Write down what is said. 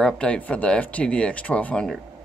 Update for the FTDX 1200.